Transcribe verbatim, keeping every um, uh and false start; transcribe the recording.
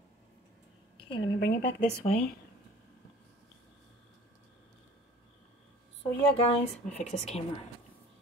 Okay, let me bring it back this way. So yeah, guys, let me fix this camera.